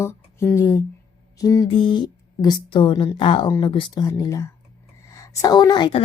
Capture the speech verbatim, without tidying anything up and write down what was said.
Hindi, hindi gusto ng taong nagustuhan nila. Sa una ay talaga.